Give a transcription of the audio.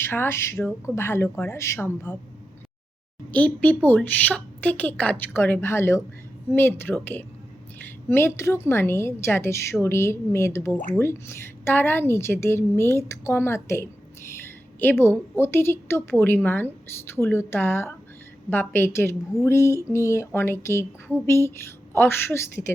শ্বাসরোগ ভালো করা সম্ভব। এই পিপুল সব থেকে কাজ করে ভালো মেদরোগে। মেদরোগ মানে যাদের শরীর মেদবহুল, তারা নিজেদের মেদ কমাতে এবং অতিরিক্ত পরিমাণ স্থূলতা বা পেটের ভুঁড়ি নিয়ে অনেকেই খুবই অস্বস্তিতে।